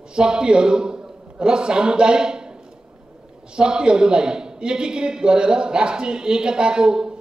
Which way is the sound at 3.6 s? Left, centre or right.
Right.